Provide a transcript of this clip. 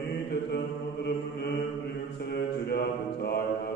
Trimite-te rămânând prin înțelegerea de taina.